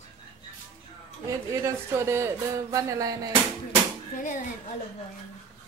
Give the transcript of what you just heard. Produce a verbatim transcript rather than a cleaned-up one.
You, you just throw the, the vanilla in it. Vanilla and olive oil.